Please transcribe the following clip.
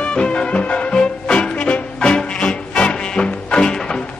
(no speech)